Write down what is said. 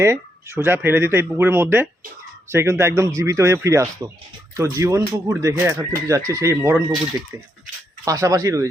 সোজা ফেলে দিত এই পুকুরের মধ্যে, সে কিন্তু একদম জীবিত হয়ে ফিরে আসতো। তো জীবন পুকুর দেখে এখন কিন্তু যাচ্ছে সেই মরণ পুকুর দেখতে, পাশাপাশি রয়েছে।